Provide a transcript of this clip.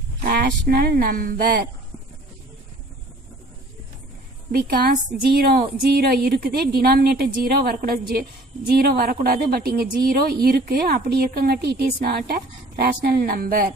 Rational number because 0 0 இருக்குது. Denominator 0 வரக்கூடாது, 0 வரக்கூடாது. பட் இங்கே 0 இருக்கு. அப்படி இருக்கங்காட்டி it is not a rational number.